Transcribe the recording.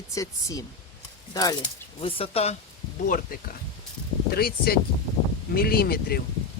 37. Далі висота бортика 30 міліметрів.